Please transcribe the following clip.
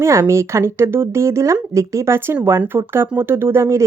আমি খানিকটা দুধ দিয়ে দিলাম। দেখতেই পাচ্ছেন 1/4 কাপ মতো দুধ আমি।